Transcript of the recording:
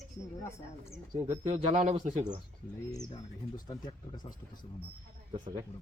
शिंग ते जनावल्यापासून शिंग. लय दांडगा. हिंदुस्तान ट्रॅक्टर कसा असतो तसं होणार. तसं काय?